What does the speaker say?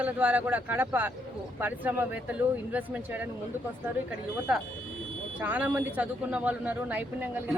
ద్వారా కూడా కడప పరిశ్రమవేత్తలు ఇన్వెస్ట్మెంట్ చేయడానికి ముందుకు వస్తారు. ఇక్కడ యువత చాలా మంది చదువుకున్న వాళ్ళు ఉన్నారు, నైపుణ్యం కలిగిన.